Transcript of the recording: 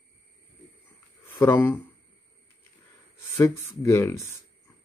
From 6 girls.